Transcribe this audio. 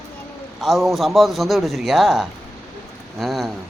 அது உங்கள் சம்பாவத்தை சொந்த வீடு வச்சுருக்கியா? ஆ.